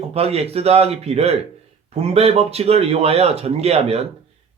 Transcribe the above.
곱하기 x 더하기 b를 분배 법칙을 이용하여 전개하면